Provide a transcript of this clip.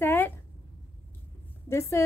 Set. This